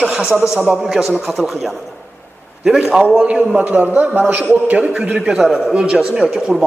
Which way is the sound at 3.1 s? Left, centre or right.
Right.